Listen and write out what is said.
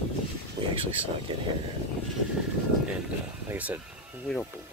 We actually snuck in here. And like I said, we don't.